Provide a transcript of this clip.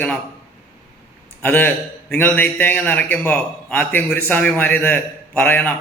അത് നിങ്ങൾ നെയ്ത്തേങ്ങ നിറയ്ക്കുമ്പോൾ ആദ്യം ഗുരുസ്വാമിമാരിത് പറയണം.